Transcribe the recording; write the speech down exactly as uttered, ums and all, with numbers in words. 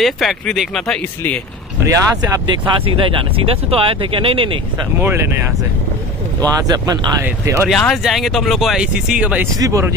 ये फैक्ट्री देखना था इसलिए। और यहाँ से आप देख, हाँ सीधा ही जाना, सीधा से तो आए थे क्या? नहीं नहीं नहीं, मोड़ लेना यहाँ से, वहाँ से अपन आए थे। और यहाँ से जाएंगे तो हम लोग को आई सी सी आई सी सी बोल।